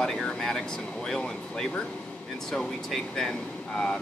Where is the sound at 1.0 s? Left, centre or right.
Centre.